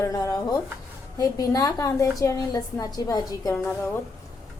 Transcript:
करणार आहोत. हे बिना कांद्याची आणि लसणाची भाजी करणार आहोत.